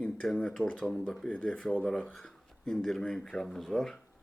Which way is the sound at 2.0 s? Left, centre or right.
Centre.